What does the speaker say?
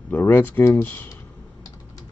The Redskins.